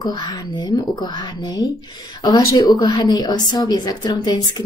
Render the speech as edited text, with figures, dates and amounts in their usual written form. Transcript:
Ukochanym, ukochanej, o Waszej ukochanej osobie, za którą tęsknicie.